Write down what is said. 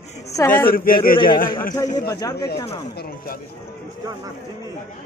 10 रुपया के जा। अच्छा, ये बाजार का क्या नाम है?